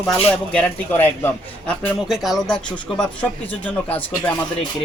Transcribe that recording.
ভালো এবং গ্যারান্টি করা একদম। আপনার মুখে কালো দাগ, শুষ্ক ভাব সব কিছুর জন্য কাজ করবে আমাদের এই ক্রিম।